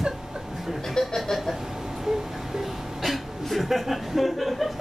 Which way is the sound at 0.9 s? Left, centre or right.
Centre.